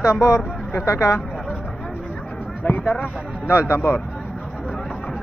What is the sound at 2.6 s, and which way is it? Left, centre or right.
Speech, left.